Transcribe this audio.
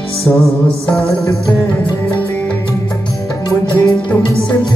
100 साल पहले मुझे तुमसे।